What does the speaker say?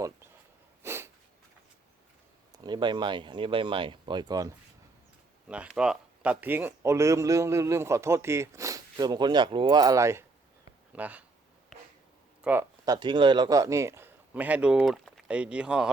ด อันนี้ใบใหม่ อันนี้ใบใหม่ ปล่อยก่อน นะ ก็ตัดทิ้ง โอ้ลืมลืมลืมลืมขอโทษทีเผื่อบางคนอยากรู้ว่าอะไร นะ ก็ตัดทิ้งเลยแล้วก็นี่ไม่ให้ดูไอ้ยี่ห้อเขา